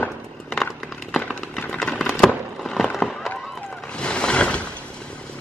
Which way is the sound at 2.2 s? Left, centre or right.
Centre.